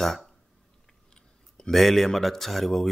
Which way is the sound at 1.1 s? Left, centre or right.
Centre.